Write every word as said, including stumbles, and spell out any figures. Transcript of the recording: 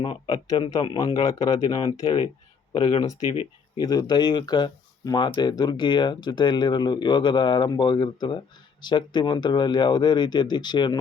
ಅತ್ಯಂತ ಮಂಗಳಕರ ದಿನ ಅಂಥೇಳಿ ಪರಿಗಣಿಸ್ತೀವಿ. ಇದು ದೈವಿಕ ಮಾತೆ ದುರ್ಗೆಯ ಜೊತೆಯಲ್ಲಿರಲು ಯೋಗದ ಆರಂಭವಾಗಿರ್ತದೆ. ಶಕ್ತಿ ಮಂತ್ರಗಳಲ್ಲಿ ಯಾವುದೇ ರೀತಿಯ ದೀಕ್ಷೆಯನ್ನು.